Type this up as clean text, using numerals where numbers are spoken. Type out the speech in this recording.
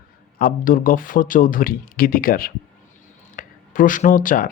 আব্দুল গফফর চৌধুরী, গীতিকার। প্রশ্ন 4।